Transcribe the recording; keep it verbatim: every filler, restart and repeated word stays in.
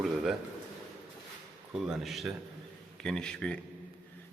Burada da kullanışlı geniş bir.